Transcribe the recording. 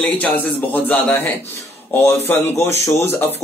के चांसेस बहुत ज्यादा हैं। और फिल्म को शोज ऑफ।